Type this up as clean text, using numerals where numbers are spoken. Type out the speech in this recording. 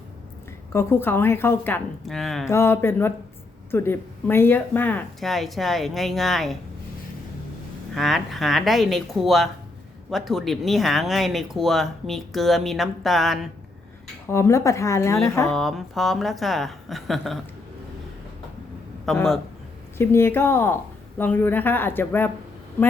ก็คลุกเคล้าให้เข้ากัน ก็เป็นวัตถุดิบไม่เยอะมาก ใช่ใช่ง่ายๆ หาได้ในครัว วัตถุดิบนี่หาง่ายในครัว มีเกลือมีน้ำตาล พร้อมรับประทานแล้วนะคะ มีหอมพร้อมแล้วค่ะ ปลาหมึก คลิปนี้ก็ลองดูนะคะ อาจจะแบบไม่